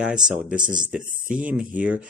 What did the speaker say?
Guys, so this is the theme here.